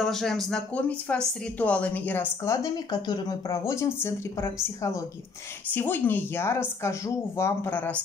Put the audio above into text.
Продолжаем знакомить вас с ритуалами и раскладами, которые мы проводим в Центре парапсихологии. Сегодня я расскажу вам про